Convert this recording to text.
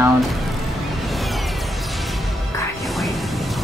God, I can't wait.